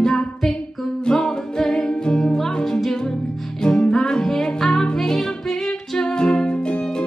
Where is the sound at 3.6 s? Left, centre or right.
Left.